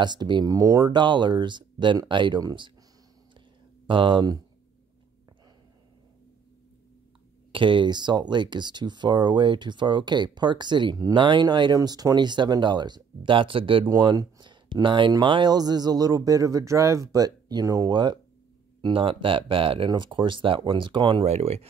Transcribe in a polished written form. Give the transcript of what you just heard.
Has to be more dollars than items. Okay, Salt Lake is too far away, too far. Okay, Park City, 9 items, $27. That's a good one. 9 miles is a little bit of a drive, but you know what? Not that bad. And of course, that one's gone right away.